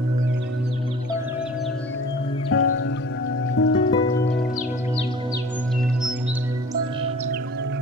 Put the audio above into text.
(no speech)